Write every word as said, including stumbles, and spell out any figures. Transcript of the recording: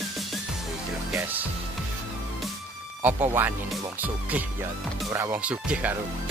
Iki lho, guys. Apa wani nek wong sugih ya ora wong sugih karo.